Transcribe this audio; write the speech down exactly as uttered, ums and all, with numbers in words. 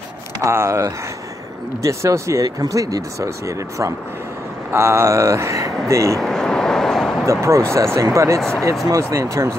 Uh, dissociated, completely dissociated from uh, the the processing, but it's it's mostly in terms of